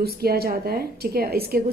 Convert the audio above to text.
Use किया जाता है, ठीक है। इसके कुछ